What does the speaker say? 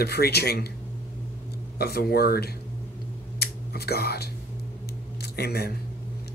The preaching of the Word of God. Amen.